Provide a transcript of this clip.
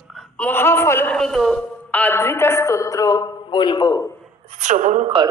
মহাফলপ্রদ আদৃতা স্তোত্র বলবো, শ্রবণ করো।